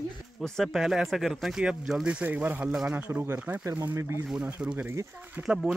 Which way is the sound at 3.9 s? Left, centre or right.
Right.